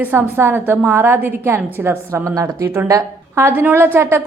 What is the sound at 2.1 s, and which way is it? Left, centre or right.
Speech, right.